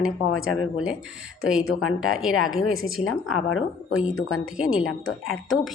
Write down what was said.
পাওয়া যাবে বলে। তো এই দোকানটা এর আগেও এসেছিলাম, আবারও ওই দোকান থেকে নিলাম। তো এত।